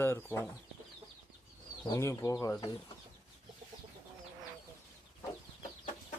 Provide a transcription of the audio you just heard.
இருக்கும், எங்கேயும் போகாது.